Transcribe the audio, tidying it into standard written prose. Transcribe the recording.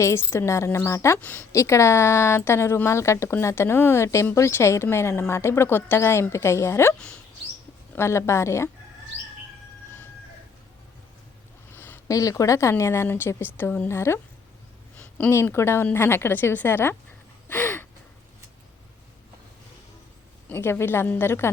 చేయిస్తున్నారన్నమాట. ఇక్కడ తను రుమాలు కట్టుకున్న అతను టెంపుల్ చైర్మన్ అన్నమాట. ఇప్పుడు కొత్తగా ఎంపికయ్యారు వాళ్ళ భార్య. వీళ్ళు కూడా కన్యాదానం చేపిస్తూ ఉన్నారు. నేను కూడా ఉన్నాను అక్కడ, చూసారా? ఇక వీళ్ళందరూ.